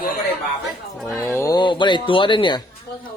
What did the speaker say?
โอ้บ่ได้ตัวเด้อเนี่ย